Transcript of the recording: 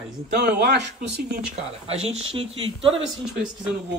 Então eu acho que é o seguinte, cara, a gente tinha que, toda vez que a gente pesquisa no Google